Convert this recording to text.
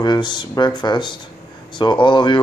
His breakfast. So all of you.